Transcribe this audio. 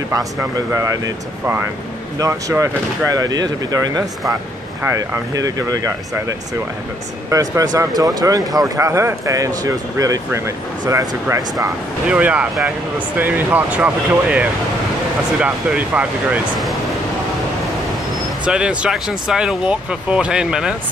Bus number that I need to find. Not sure if it's a great idea to be doing this, but hey, I'm here to give it a go, so let's see what happens. First person I've talked to in Kolkata, and she was really friendly, so that's a great start. Here we are, back into the steamy hot tropical air. That's about 35 degrees. So the instructions say to walk for 14 minutes.